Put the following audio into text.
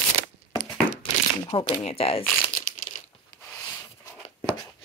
I'm hoping it does.